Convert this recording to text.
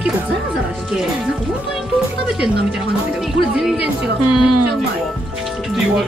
結構ザラザラして、なんか本当に豆腐食べてんなみたいな感じだけど、これ全然違う。めっちゃうまい。